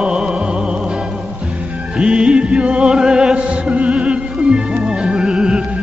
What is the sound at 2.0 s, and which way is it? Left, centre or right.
Music, centre.